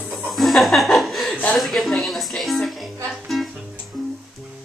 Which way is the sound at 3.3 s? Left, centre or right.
Centre.